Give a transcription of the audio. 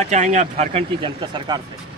चाहेंगे आप झारखंड की जनता सरकार से?